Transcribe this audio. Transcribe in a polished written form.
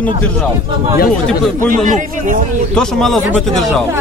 Держава. Ну, типу, то, що мала зробити держава.